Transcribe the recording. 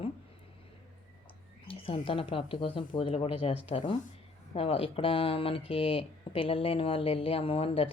సంతాన ప్రాప్తి కోసం పూజలు కూడా చేస్తారు. ఇక్కడ మనకి పిల్లలు లేని వాళ్ళు వెళ్ళి అమ్మవారిని.